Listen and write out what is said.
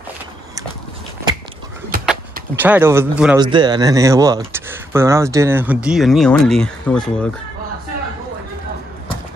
I tried over when I was there and then it worked, but when I was doing it with you and me only, it was work.